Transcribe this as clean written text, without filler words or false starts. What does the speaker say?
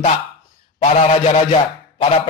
Para raja-raja, para